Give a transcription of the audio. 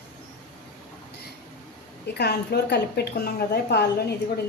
ఈ కార్న్ఫ్లోర్ కలిపి పెట్టుకున్నాం కదా ఈ పాల్లోని, ఇది కూడా.